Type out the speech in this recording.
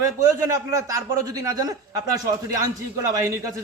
প্রয়োজনে আপনারা তারপরও যদি না জানেন, আপনারা সরাসরি আইন শৃঙ্খলা বাহিনীর কাছে।